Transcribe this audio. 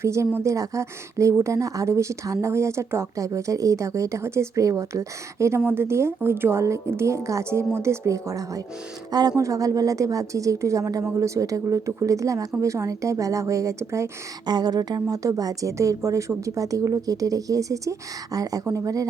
ফ্রিজের মধ্যে রাখা লেবুটা না আরও বেশি ঠান্ডা হয়ে যাচ্ছে আর টক টাইপের হয়ে যাচ্ছে। আর এই দেখো, এটা হচ্ছে স্প্রে বোতল, এটার মধ্যে দিয়ে ওই জল দিয়ে গাছের মধ্যে স্প্রে করা হয়। আর এখন সকালবেলাতে ভাবছি যে একটু জামা টামাগুলো সোয়েটারগুলো একটু খুলে দিলাম। এখন বেশ অনেকটাই বেলা হয়ে গেছে, প্রায় 11টার মতো বাজে। তো এরপরে সবজিপাতিগুলো কেটে রেখে এসেছি, আর এখন এবারে।